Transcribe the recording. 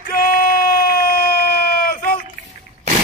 South.